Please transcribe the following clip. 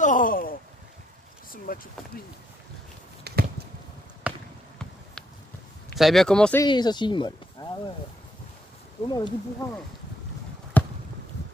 Oh, ce match pourri. Ça a bien commencé et ça se finit mal. Ah ouais. Comment on a dit bourrin.